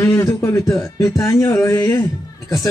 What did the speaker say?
Bintu uko bitanyoroheye. Nikasema.